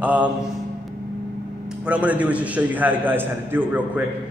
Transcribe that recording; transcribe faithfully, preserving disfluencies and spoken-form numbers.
Um, what I'm gonna do is just show you how you guys how to do it real quick.